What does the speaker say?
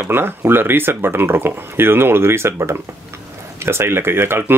அப்படின்னா உள்ள reset button இருக்கும். இது வந்து உங்களுக்கு ரீசெட் பட்டன் இந்த சைடில் இருக்குது. இதை கழட்டணும்.